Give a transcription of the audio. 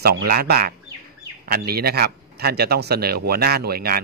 2 ล้านบาท อันนี้นะครับท่านจะต้องเสนอหัวหน้าหน่วยงาน